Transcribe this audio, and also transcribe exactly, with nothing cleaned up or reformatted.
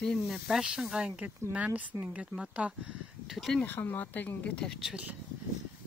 Энэ байшингаа ингээд наанаас нь ингээд модоо төлөөнийхөө модыг ингээд тавьчвал.